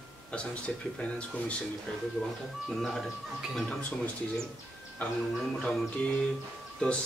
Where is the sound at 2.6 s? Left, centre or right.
Centre.